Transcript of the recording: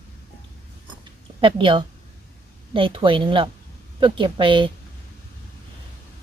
แป๊บเดียว ได้ถ้วยหนึ่งแล้วก็เก็บไป